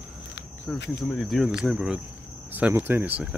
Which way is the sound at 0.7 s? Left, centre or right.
Centre.